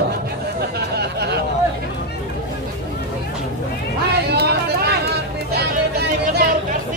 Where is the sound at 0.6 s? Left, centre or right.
Right.